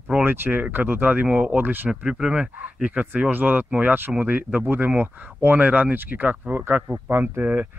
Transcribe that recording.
Proleće kad odradimo odlične pripreme i kad se još dodatno ojačamo da budemo onaj Radnički kakvog pamte.